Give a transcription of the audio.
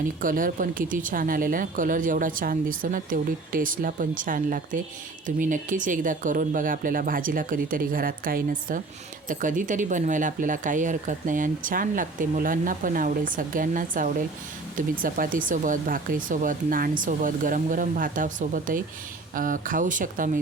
आणि कलर पण किती छान आलेला आहे. कलर जेवढा छान दिसतो ना तेवढी टेस्टला पण छान लागते. तुम्ही नक्कीच एकदा करून बघा. आपल्याला भाजीला कधीतरी घरात काही नसतं तर कधीतरी बनवायला आपल्याला काही हरकत नाही आणि छान लागते. मुलांना पण आवडेल, सगळ्यांनाच आवडेल. तुम्ही चपातीसोबत, भाकरीसोबत, नानसोबत, गरम गरम भातासोबतही खाऊ शकता.